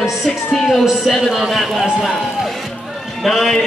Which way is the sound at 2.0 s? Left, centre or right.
Centre.